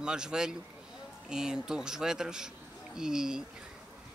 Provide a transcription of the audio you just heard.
Mais velho, em Torres Vedras, e.